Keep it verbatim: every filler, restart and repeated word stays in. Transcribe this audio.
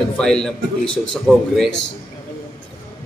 Nag-file ng petition sa Congress.